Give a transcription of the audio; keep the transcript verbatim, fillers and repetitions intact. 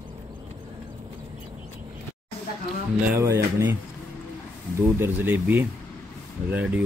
ले भाई अपनी दूध और जलेबी रेडी।